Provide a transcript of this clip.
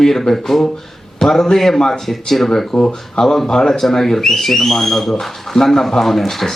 ಇರಬೇಕು, ಪರದೆಯ ಮಾತು ಹೆಚ್ಚಿರಬೇಕು. ಅವಾಗ ಬಹಳ ಚೆನ್ನಾಗಿರುತ್ತೆ ಸಿನಿಮಾ ಅನ್ನೋದು ನನ್ನ ಭಾವನೆ ಅಷ್ಟೇ.